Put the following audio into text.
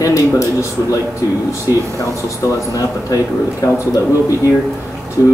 Attending, but I just would like to see if council still has an appetite, or the council that will be here, to